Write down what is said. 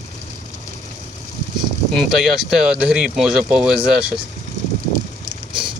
Ну та я ж те отгріб, може, повезе щось.